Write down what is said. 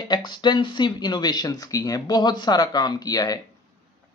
Extensive innovations की हैं, बहुत सारा काम किया है।